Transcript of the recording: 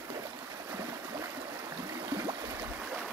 (no speech)